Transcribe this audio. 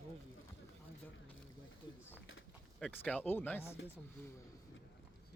Movie. I'm definitely gonna get this. Excalibur. Oh, nice. I have this on Blu-ray.